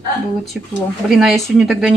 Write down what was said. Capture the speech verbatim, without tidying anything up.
Было тепло. Блин, а я сегодня тогда не